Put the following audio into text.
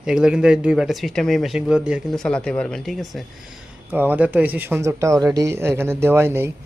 এগুলো কিন্তু এই দুই ব্যাটারি সিস্টেম এই মেশিনগুলো দিয়ে কিন্তু চালাতে পারবেন, ঠিক আছে। তো আমাদের তো এসি সংযোগটা অলরেডি এখানে দেওয়াই নেই।